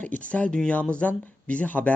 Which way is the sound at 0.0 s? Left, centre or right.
Left.